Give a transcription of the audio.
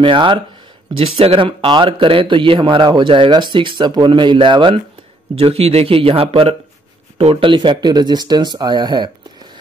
में आर, जिससे अगर हम आर करें तो ये हमारा हो जाएगा 6 अपॉन में 11, जो कि देखिए यहाँ पर total effective resistance आया है।